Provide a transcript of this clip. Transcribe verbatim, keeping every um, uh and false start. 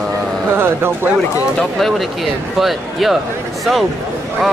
Uh, don't play with a kid. Don't play with a kid. But yeah, so.